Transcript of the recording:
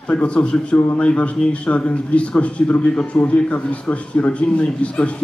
Tego, co w życiu najważniejsze, a więc bliskości drugiego człowieka, bliskości rodzinnej, bliskości